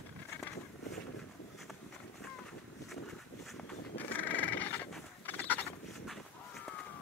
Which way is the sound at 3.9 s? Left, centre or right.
Left.